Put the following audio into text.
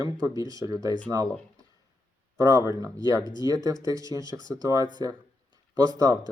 Чим побільше людей знало правильно, як діяти в тих чи інших ситуаціях. Поставте